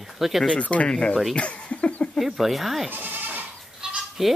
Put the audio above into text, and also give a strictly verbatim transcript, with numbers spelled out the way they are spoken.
Look at the coon here, buddy. Here, buddy. Hi.